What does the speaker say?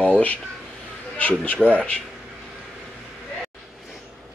Polished, shouldn't scratch.